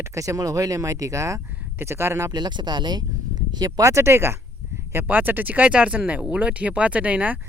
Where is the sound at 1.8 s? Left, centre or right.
Right.